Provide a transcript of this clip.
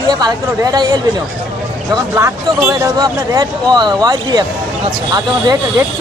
DF, আরেকটা হলো red eye albino. যখন ব্ল্যাক চোখ হবে এটা হবে আপনার red white DF. আচ্ছা। আর যখন রেড রেড।